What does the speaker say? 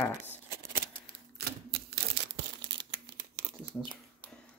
This one's.